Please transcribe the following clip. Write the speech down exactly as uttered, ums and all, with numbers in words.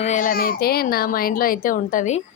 అయితే నా మైండ్లో అయితే ఉంటుంది.